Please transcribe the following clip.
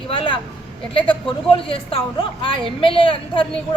ఇవాళ ఎట్లయితే కొనుగోలు చేస్తూ ఉన్నారో ఆ ఎమ్మెల్యే అందరినీ కూడా.